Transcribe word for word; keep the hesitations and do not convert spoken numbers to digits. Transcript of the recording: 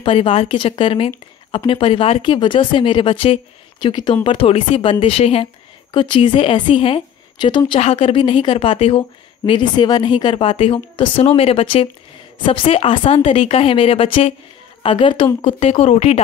परिवार के चक्कर में, अपने परिवार की वजह से मेरे बच्चे, क्योंकि तुम पर थोड़ी सी बंदिशें हैं, कुछ चीज़ें ऐसी हैं जो तुम चाह कर भी नहीं कर पाते हो, मेरी सेवा नहीं कर पाते हो। तो सुनो मेरे बच्चे, सबसे आसान तरीका है मेरे बच्चे, अगर तुम कुत्ते को रोटी।